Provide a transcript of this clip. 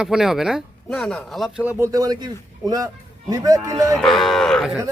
ফোনে হবে না? না না, আলাপ সালাপ বলতে মানে কি উনা নিবে কি না। আচ্ছা।